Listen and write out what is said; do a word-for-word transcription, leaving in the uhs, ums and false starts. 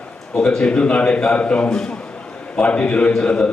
ఒక చెట్టు నాటే కార్యక్రమం పార్టీ నిర్వహించడం జరుగుతుంది.